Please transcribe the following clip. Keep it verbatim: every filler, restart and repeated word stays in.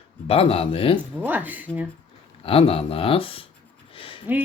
Banany, Właśnie. Ananas. I